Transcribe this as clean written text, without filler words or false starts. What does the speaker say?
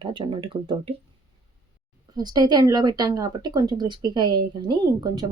జొన్న అటుకులతోటి. ఫస్ట్ అయితే ఎండలో పెట్టాం కాబట్టి కొంచెం క్రిస్పీగా అయ్యాయి, కానీ కొంచెం.